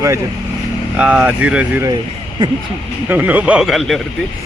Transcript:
पाहिजे. हा, 0-0 आहे. 9-9 पाव खाल्ल्यावरती.